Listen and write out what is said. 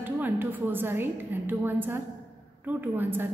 2 and 2 4s are 8 and 2 ones are 2, 2 ones are.